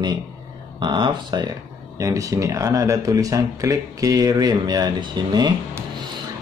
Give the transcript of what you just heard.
Maaf saya yang di sini akan ada tulisan klik kirim ya di sini.